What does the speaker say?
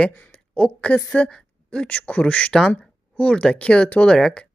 Okkası 3 kuruştan hurda kağıt olarak.